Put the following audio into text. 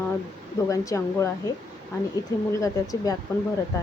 दोघांची आंघोळ आहे आणि इथे मुलगा त्याची बॅग पण भरत आहे.